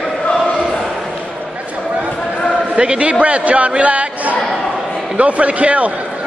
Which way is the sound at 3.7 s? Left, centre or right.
Right.